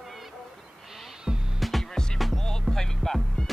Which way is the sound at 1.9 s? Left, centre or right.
Centre.